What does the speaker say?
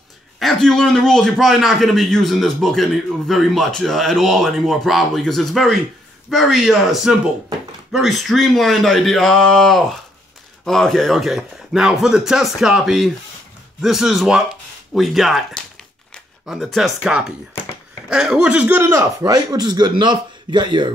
After you learn the rules, you're probably not going to be using this book very much at all anymore, probably, because it's very, very simple. Very streamlined idea. Oh, okay. Now, for the test copy, this is what we got on the test copy. Which is good enough, right? Which is good enough. You got your